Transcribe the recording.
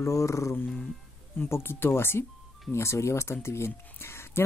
Un poquito así. Mira, se vería bastante bien. Ya.